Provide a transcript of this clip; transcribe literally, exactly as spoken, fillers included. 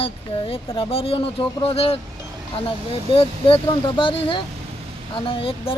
એક રબારીઓનો છોકરો છે અને બે બે બે ત્રણ રબારી છે અને એક.